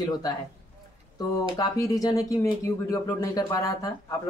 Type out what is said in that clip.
होता है। तो काफ़ी रीज़न है कि मैं क्यों वीडियो अपलोड नहीं कर पा रहा था। आप।